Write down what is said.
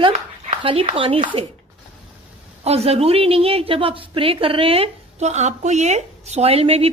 मतलब खाली पानी से। और जरूरी नहीं है जब आप स्प्रे कर रहे हैं तो आपको ये सॉइल में भी।